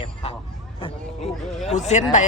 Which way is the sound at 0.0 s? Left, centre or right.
Centre.